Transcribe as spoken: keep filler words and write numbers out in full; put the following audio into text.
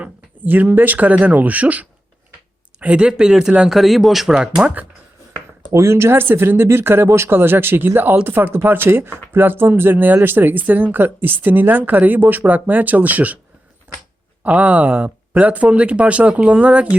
yirmi beş kareden oluşur. Hedef belirtilen kareyi boş bırakmak. Oyuncu her seferinde bir kare boş kalacak şekilde altı farklı parçayı platform üzerine yerleştirerek istenilen, istenilen kareyi boş bırakmaya çalışır. Aa, platformdaki parçalar kullanılarak.